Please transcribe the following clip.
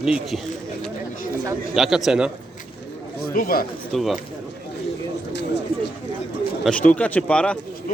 Liki. Jaka cena? Stuwa. Stuwa. A sztuka czy para?